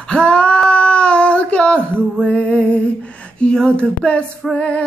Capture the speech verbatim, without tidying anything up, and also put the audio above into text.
I'll go away. You're the best friend.